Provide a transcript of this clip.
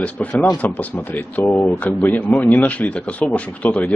По финансам посмотреть, то как бы мы не нашли так особо, чтобы кто-то где